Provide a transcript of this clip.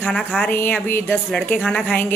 खाना खा रहे हैं, अभी 10 लड़के खाना खाएंगे।